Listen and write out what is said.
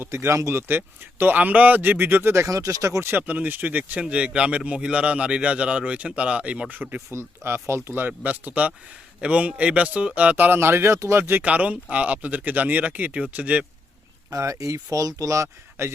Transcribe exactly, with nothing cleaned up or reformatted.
গ্রামগুলোতে। তো আমরা যে ভিডিওতে দেখানোর চেষ্টা করছি, আপনারা নিশ্চয়ই দেখছেন যে গ্রামের মহিলারা, নারীরা যারা রয়েছেন তারা এই মটরশুঁটি ফুল আহ, ফল তোলার ব্যস্ততা এবং এই ব্যস্ত আহ, তারা নারীরা তোলার যে কারণ আহ, আপনাদেরকে জানিয়ে রাখি, এটি হচ্ছে যে আহ, এই ফল তোলা এই।